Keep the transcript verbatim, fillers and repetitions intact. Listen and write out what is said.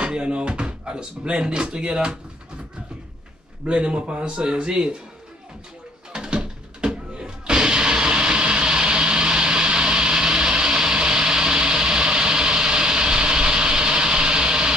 You know, I just blend this together. Blend them up and so you see it. Yeah.